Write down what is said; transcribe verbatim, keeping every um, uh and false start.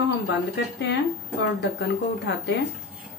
हम बंद करते हैं और ढक्कन को उठाते हैं।